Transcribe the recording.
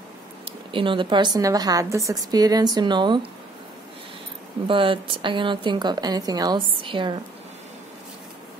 You know, the person never had this experience, you know, but I cannot think of anything else here.